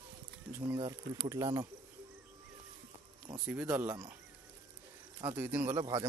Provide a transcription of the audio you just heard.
ଝୁନଗାର ଫୁଲ୍ ଫୁଟଲାନ, କଷି ବି ଧରଲାନ। ଆଉ 2 ଦିନ ଗଲେ ଭାଜମା।